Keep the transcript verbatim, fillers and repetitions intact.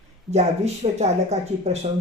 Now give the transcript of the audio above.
ज्या विश्वचालकाची प्रशंसा.